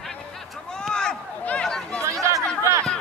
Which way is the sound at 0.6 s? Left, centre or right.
Centre.